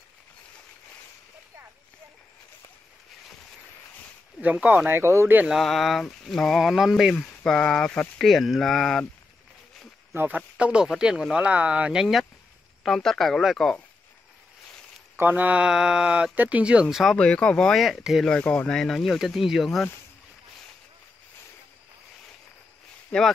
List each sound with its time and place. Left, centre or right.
4.4 s speech: centre
5.5 s speech: centre
7.2 s speech: centre
10.1 s speech: right
10.6 s speech: centre
15.1 s speech: right
16.9 s speech: centre
17.2 s speech: centre
23.1 s speech: centre